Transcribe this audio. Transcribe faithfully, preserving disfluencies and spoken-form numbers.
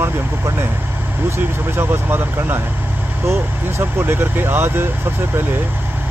भी हमको करने हैं, दूसरी भी समस्याओं का समाधान करना है। तो इन सब को लेकर के आज सबसे पहले।